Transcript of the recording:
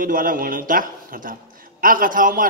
દ્વારા વર્ણવતા હતા. આ કથાઓમાં.